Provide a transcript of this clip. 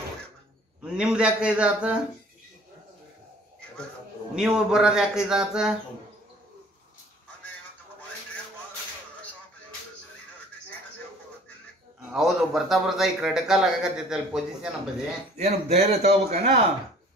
ನಿಮ್ದು ಯಾಕೆ ಇದಾತ? ನೀವು ಬರೋದು ಯಾಕೆ ಇದಾತ? ಹೌದು, ಬರ್ತಾ ಬರ್ತಾ ಈ ಕ್ರಿಟಿಕಲ್ ಆಗಕತ್ತೈತೆ ಅಲ್ಲಿ ಪೊಸಿಷನ್ ಅಪ್ಪಾಜಿ. ಏನು ಧೈರ್ಯ ತಗೋಬೇಕನ?